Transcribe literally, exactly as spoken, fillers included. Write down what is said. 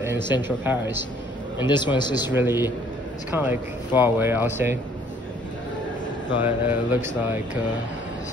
In central Paris. And this one's just really, it's kind of like far away, I'll say. But it looks like uh,